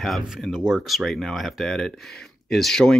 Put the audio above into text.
Have in the works right now, I have to edit, is showing